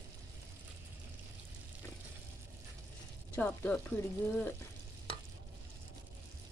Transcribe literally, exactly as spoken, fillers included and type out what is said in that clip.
Chopped up pretty good.